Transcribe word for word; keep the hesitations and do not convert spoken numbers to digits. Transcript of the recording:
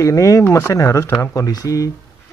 Ini mesin harus dalam kondisi.